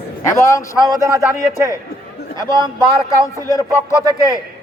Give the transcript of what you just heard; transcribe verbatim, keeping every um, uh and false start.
এবং সমবেদনা জানিয়েছে এবং বার কাউন্সিলের পক্ষ থেকে।